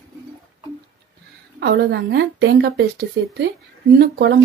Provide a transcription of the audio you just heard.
அவ்வளோதாங்க. தேங்காய் பேஸ்ட்டு சேர்த்து இன்னும் குழம்பு.